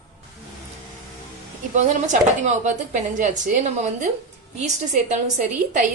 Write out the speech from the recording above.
இப்போ வந்து நம்ம சப்பாத்தி மாவு பார்த்து பிணைஞ்சாச்சு. நம்ம வந்து ஈஸ்ட் சேர்த்தாலும் சரி, தயிர்.